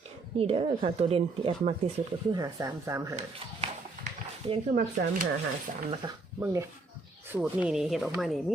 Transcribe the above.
นี่เด้อค่ะ ตัวเด่นที่แอดมักที่สุดก็คือ53 35ยังคือมัก3553นะคะเบิ่งเนี่ย สูตรนี่นี่เฮ็ดออกมานี่